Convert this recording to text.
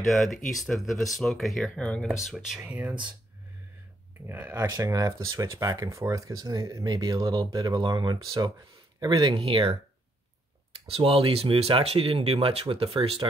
The east of the Wisloka here. I'm going to switch hands. Actually, I'm going to have to switch back and forth because it may be a little bit of a long one. So everything here. So all these moves, I actually didn't do much with the first